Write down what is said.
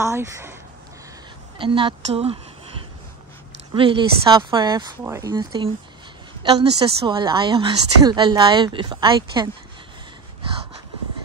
Life and not to really suffer for anything illnesses while I am still alive. If I can.